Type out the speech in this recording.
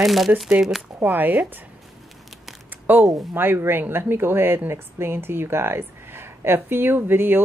My Mother's Day was quiet. Oh, my ring. Let me go ahead and explain to you guys. A few videos.